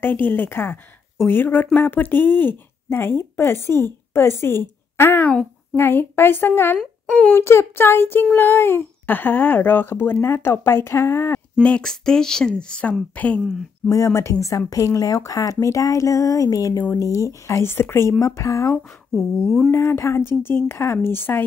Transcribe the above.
ใต้ดินเลยค่ะ อุ๊ยรถมาพอดี ไหนเปิดสิ เปิดสิ อ้าว ไงไปซะงั้น อู้เจ็บใจจริงเลยฮ่าฮ่ารอขบวนหน้าต่อไปค่ะ Next station สำเพ็ง เมื่อมาถึงสำเพ็งแล้วขาดไม่ได้เลย เมนูนี้ ไอศครีมมะพร้าวอู้น่าทานจริงๆค่ะ มีไส้